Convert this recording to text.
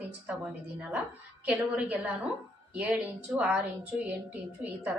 ಇಂಚು ತಗೊಂಡಿದ್ದೀನಲ್ಲ, ಕೆಲವರಿಗೆಲ್ಲಾನು 7 ಇಂಚು, 6 ಇಂಚು, 8 ಇಂಚು ಈ ಥರ.